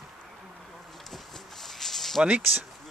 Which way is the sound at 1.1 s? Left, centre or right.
Centre.